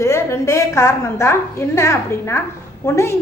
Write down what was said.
ரெண்டே காரணம் தான். என்ன அப்படின்னா, ஒன்று,